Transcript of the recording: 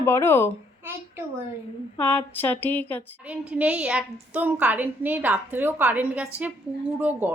বড়? একটু বলুন। আচ্ছা ঠিক আছে। কারেন্ট নেই, একদম কারেন্ট নেই, রাত্রেও কারেন্ট গেছে, পুরো গরম।